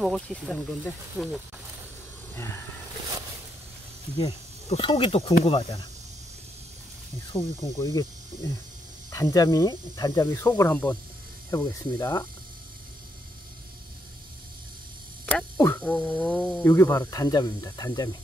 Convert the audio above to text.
먹을 수 있어. 이 정도인데. 야, 이게 또 속이 또 궁금하잖아. 속이 궁금. 이게 단자미 속을 한번 해보겠습니다. 짠! 오. 이게 바로 단자미입니다. 단자미.